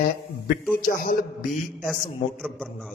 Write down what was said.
Bittu Chahal, BS motor, Barnala.